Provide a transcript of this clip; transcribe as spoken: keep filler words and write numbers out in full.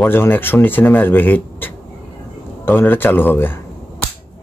আবার যখন একশোর নিচে নেমে আসবে হিট, তখন এটা চালু হবে।